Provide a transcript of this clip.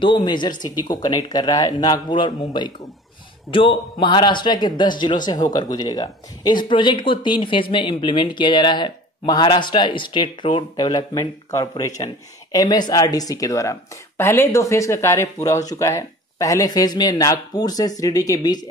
दो major city को connect कर रहा है, नागपुर और मुंबई को, जो महाराष्ट्र के 10 जिलों से होकर गुजरेगा। इस प्रोजेक्ट को 3 फेज में इंप्लीमेंट किया जा रहा है Maharashtra state road development corporation MSRDC के द्वारा। पहले दो फेज का कार्य पूरा हो चुका है। पहले फेज में नागपुर से शिरडी के बीच।